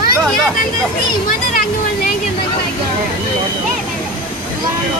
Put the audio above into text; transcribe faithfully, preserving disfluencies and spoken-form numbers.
यहाँ जान्छस् कि म त राख्नु पर्छ।